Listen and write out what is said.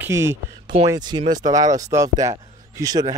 key points. He missed a lot of stuff that he shouldn't.